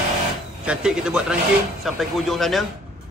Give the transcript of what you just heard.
Cantik kita buat trunking sampai ke ujung sana.